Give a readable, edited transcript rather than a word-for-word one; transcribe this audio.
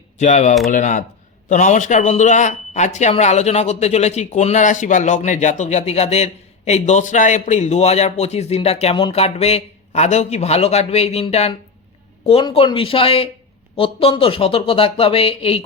জয় বাবা ভোলেনাথ। তো নমস্কার বন্ধুরা, আজকে আমরা আলোচনা করতে চলেছি কন্যা রাশি বা লগ্নের জাতক জাতিকাদের এই 2রা এপ্রিল 2025 দিনটা কেমন কাটবে, আদৌ কি ভালো কাটবে এই দিনটা, কোন কোন বিষয়ে অত্যন্ত সতর্ক থাকতে হবে এই।